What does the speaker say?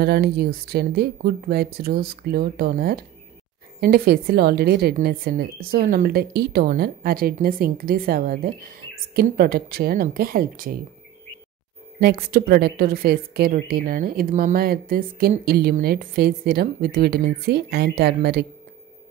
ആണ് യൂസ് ചെയ്യുന്നത്, Good Vibes Rose Glow Toner. എന്റെ ഫേസിൽ ഓൾറെഡി റെഡ്നെസ് ഉണ്ട്. സോ നമ്മളുടെ ഈ ടോണർ ആ റെഡ്നെസ് ഇൻക്രീസ് ആവാതെ സ്കിൻ പ്രൊട്ടക്റ്റ് ചെയ്യാൻ നമുക്ക് ഹെൽപ്പ് ചെയ്യും. നെക്സ്റ്റ് പ്രൊഡക്റ്റ് ഒരു ഫേസ് കെയർ റുട്ടീനാണ്. ഇത് Mamaearth Skin Illuminate Face Serum with vitamin C and turmeric.